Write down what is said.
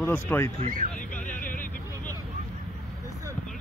जबरदस्त ट्राई थी।